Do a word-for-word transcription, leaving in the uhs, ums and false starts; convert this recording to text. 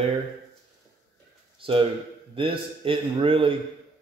There. So this isn't really